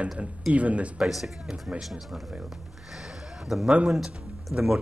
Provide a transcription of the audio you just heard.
And even this basic information is not available. The moment the